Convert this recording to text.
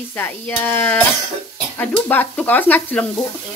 Bisa iya. Aduh, batuk, awas ngacleng, Bu.